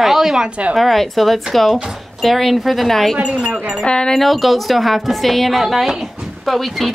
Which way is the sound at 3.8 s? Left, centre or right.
Centre.